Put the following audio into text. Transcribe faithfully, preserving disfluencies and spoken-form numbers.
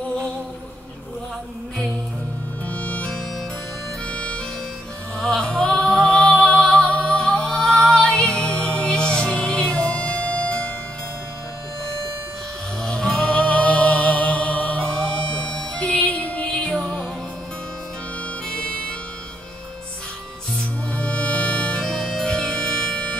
보았네. 아, 이시여, 아, 이니여, 산수피.